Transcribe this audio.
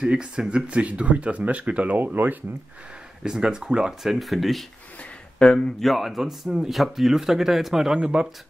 GTX 1070 durch das Meshgitter leuchten. Ist ein ganz cooler Akzent, finde ich. Ja, ansonsten, ich habe die Lüftergitter jetzt mal dran gebappt.